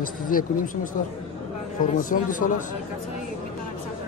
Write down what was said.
انستزی 1.5 سمستر، pharmacy هم 2 سال است. کسایی می‌تونن.